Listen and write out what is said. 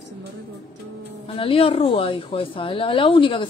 Se me recortó. Analía Rúa dijo esa, la única que